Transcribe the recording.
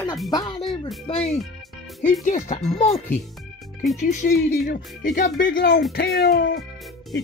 About everything. He's just a monkey. Can't you see? He got big long tail. He